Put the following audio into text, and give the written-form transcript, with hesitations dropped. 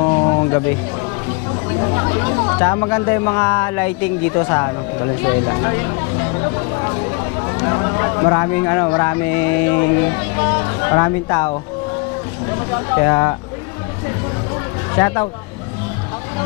Gabi. Tsaka maganda yung mga lighting dito sa ano, Valenzuela. Maraming tao. Kaya shout out.